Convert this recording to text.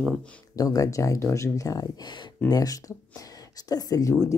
Događaj, doživljaj, nešto. Šta se ljudima